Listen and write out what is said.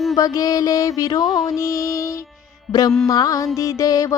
गेले विरोनी, ब्रह्मांदी देव.